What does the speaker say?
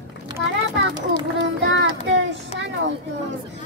Qarabağ uğrunda döyüşən oldun.